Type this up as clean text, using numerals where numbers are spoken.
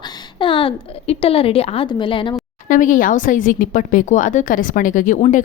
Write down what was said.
ಹಿಟ್ಟೆಲ್ಲ ready ಆದಮೇಲೆ ನಮಗೆ ಯಾವ ಸೈಜಿಗೆ ನಿಪ್ಪಟ್ಟು ಬೇಕು ಅದು ಕರೆಸ್ಪಾಂಡಿಂಗಾಗಿ ಉಂಡೆ.